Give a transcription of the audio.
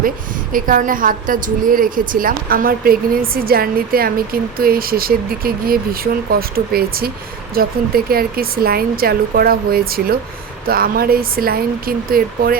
এ কারণে হাতটা ঝুলিয়ে রেখেছিলাম। আমার প্রেগনেন্সি জার্নিতে আমি কিন্তু এই শেষের দিকে গিয়ে ভীষণ কষ্ট পেয়েছি, যখন থেকে আর কি স্যালাইন চালু করা হয়েছিল। তো আমার এই স্যালাইন কিন্তু এরপরে।